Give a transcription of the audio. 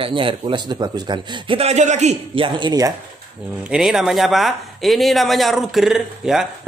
Kayaknya Hercules itu bagus sekali. Kita lanjut lagi yang ini ya. Ini namanya apa? Ini namanya Ruger ya.